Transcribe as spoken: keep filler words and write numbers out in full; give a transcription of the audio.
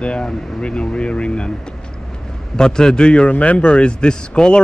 There and renovating and. But uh, do you remember, is this color?